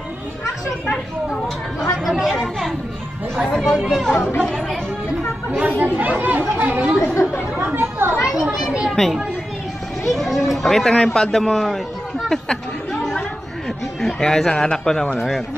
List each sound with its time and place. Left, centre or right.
1.8 s speech: centre
5.5 s speech: right
7.2 s speech: left
7.7 s speech: right
8.2 s children playing: centre
8.9 s speech: centre
14.0 s speech: centre